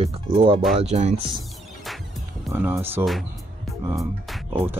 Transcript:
Lower ball joints and also outer.